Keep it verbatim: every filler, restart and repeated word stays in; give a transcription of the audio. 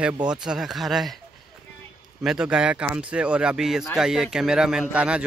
है, बहुत सारा खा रहा है। मैं तो गया काम से और अभी इसका ये कैमरा मैन था ना जो।